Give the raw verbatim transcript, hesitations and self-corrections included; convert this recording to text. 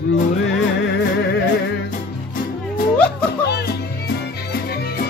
Flores.